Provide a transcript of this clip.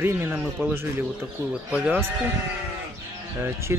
Временно мы положили вот такую вот повязку. Через